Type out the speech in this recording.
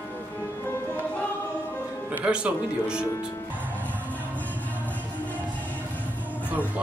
Rehearsal video shoot. For what?